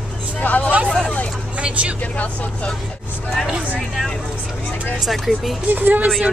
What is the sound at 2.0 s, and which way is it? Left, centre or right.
Speech, left.